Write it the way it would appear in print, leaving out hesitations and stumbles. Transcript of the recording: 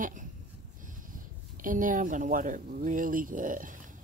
In there, I'm going to water it really good.